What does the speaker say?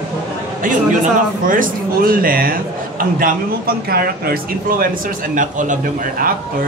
Ayun, yun ang first full length. Ang dami mo pang characters, influencers, and not all of them are actors.